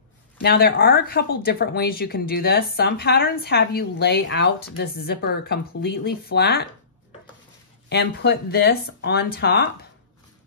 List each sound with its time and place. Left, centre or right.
0.4 s speech: left
7.9 s speech: left